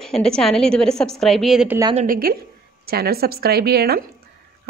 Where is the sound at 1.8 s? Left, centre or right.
Centre.